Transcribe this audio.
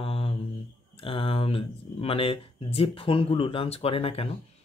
মানে যে ফোনগুলো লঞ্চ করে না কেন।